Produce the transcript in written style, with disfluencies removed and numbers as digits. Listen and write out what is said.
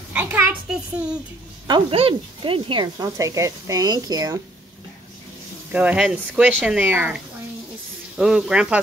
I catch the seed. Oh, good. Good. Here, I'll take it. Thank you. Go ahead and squish in there. Oh, Grandpa's.